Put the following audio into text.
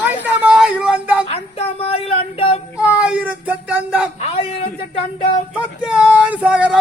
அண்டமாயில் அண்டம். அண்டமாயில் அண்டம். 1008 அண்டம். 1008 அண்டம். 17 சாகரம்.